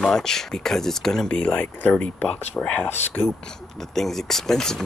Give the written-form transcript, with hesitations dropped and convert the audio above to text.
Much because it's gonna be like 30 bucks for a half scoop. The thing's expensive.